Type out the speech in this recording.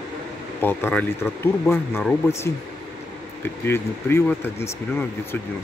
1,5 литра турбо на роботе. Передний привод, 11 миллионов 990.